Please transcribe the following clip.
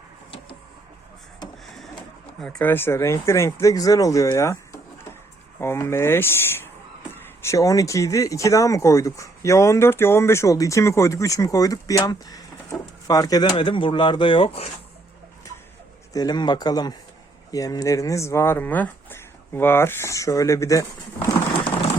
Arkadaşlar renkli renkli de güzel oluyor ya. 15. Şey 12 idi. 2 daha mı koyduk? Ya 14 ya 15 oldu. 2 mi koyduk, 3 mü koyduk? Bir an fark edemedim. Buralarda yok. Gidelim bakalım. Yemleriniz var mı? Var. Şöyle bir de.